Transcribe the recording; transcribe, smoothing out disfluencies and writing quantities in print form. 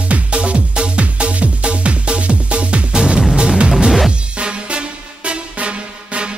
(no speech)